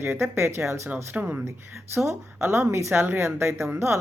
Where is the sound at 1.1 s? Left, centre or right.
Right.